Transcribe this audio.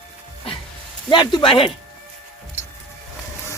લે તું બહાર હેડ.